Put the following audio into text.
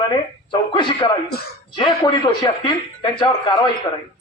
चौकशी करावी, जे कोणी दोषी असतील त्यांच्यावर कारवाई करावी.